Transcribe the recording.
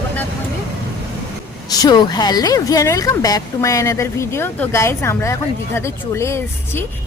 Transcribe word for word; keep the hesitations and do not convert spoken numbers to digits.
Jagannath মন্দির। So hello everyone, welcome back to my another video. তো guys, আমরা এখন দীঘাতে চলে এসেছি।